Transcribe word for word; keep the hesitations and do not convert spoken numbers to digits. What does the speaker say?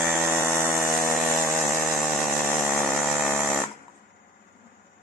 (no speech)